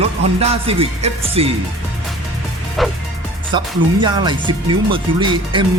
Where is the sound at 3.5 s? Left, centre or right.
Centre.